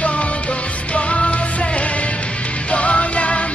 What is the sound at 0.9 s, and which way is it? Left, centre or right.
Music, left.